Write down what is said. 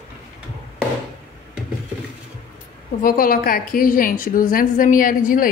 Eu vou colocar aqui, gente, 200 ml de leite.